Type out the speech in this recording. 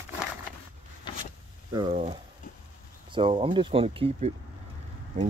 So I'm just going to keep it. And